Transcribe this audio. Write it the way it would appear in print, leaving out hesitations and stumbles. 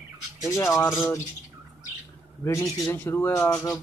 ठीक है। और ब्रीडिंग सीज़न शुरू है और।